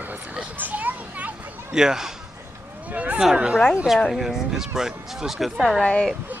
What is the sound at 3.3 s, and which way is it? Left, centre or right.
Speech, right.